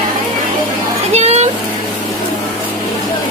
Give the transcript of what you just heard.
Senyum.